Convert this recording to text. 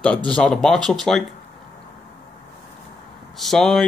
This is how the box looks like. Side.